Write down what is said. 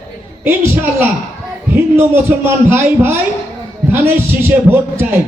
ইনশাআল্লাহ হিন্দু মুসলমান ভাই ভাই, ধানের শীষে ভোট চাই।